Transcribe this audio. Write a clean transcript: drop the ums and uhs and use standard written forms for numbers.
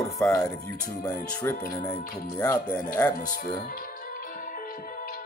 Notified if YouTube ain't tripping and ain't putting me out there in the atmosphere.